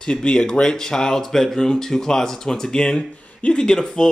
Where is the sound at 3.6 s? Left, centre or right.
Centre.